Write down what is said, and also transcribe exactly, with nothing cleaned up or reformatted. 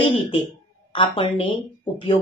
રીતે આપણને ઉપયોગ.